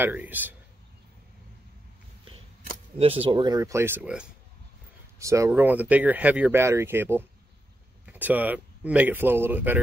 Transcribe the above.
Batteries. This is what we're going to replace it with. So we're going with a bigger, heavier battery cable to make it flow a little bit better.